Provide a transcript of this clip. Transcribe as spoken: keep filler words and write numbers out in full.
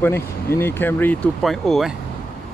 Apa ni? Ini Camry dua titik kosong eh.